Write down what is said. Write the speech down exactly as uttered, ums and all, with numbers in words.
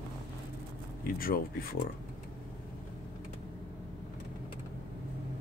You drove before.